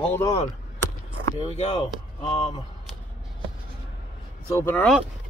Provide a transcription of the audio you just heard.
Hold on. Here we go. Let's open her up.